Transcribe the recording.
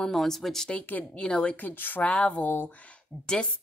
Hormones, which they could, you know, it could travel distance.